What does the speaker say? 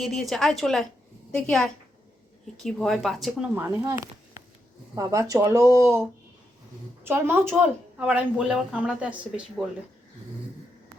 দিয়েছে। আয় চলে আয়, দেখি আয়। কি ভয় পাচ্ছে, কোনো মানে হয়? বাবা চলো, চল মাও চল। আবার আমি বললে আবার কামড়াতে আসছে বেশি বললে।